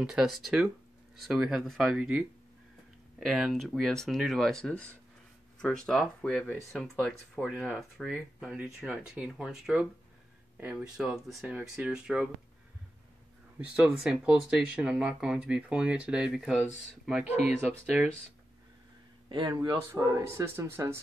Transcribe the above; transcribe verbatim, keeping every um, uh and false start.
Test two. So we have the five U D, and we have some new devices. First off, we have a Simplex forty-nine oh three ninety-two nineteen horn strobe, and we still have the same Exciter strobe. We still have the same pull station. I'm not going to be pulling it today because my key is upstairs. And we also have a system sensor.